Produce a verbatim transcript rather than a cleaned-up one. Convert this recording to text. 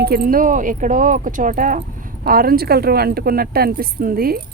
కింద ఎక్కడో ఒక చోట ఆరెంజ్ కలర్ అంటుకున్నట్టు అనిపిస్తుంది.